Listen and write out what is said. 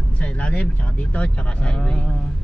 Sa ilalim, tsaka dito, tsaka sa highway. Ah.